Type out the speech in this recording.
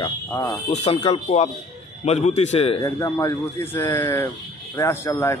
हाँ। उस संकल्प को आप मजबूती से, एकदम मजबूती से प्रयास चल रहा है।